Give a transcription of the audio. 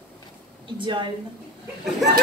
Идеально.